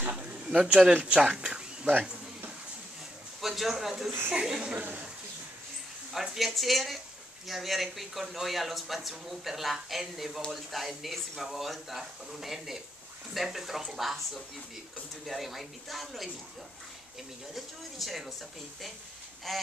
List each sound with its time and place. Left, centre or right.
0.1 s a sound: right
0.9 s speech: right
3.3 s a man's voice: centre
4.7 s speech: right
6.3 s speech: centre
17.6 s speech: centre
19.5 s speech: centre